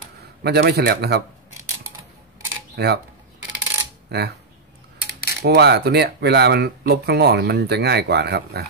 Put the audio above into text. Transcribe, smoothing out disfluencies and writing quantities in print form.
มันจะไม่ฉลับนะครับ นะครับ นะ เพราะว่าตัวเนี้ยเวลามันลบข้างนอกเนี่ยมันจะง่ายกว่านะครับนะ